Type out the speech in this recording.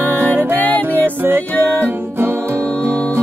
De mí ese llanto.